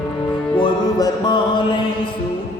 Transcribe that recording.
ஒருவர் மாலை.